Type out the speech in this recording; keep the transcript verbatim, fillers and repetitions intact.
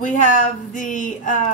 We have the uh,